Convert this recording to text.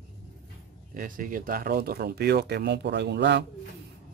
Es decir que está roto, rompió, quemó por algún lado.